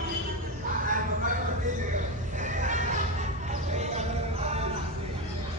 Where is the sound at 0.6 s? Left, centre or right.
Right.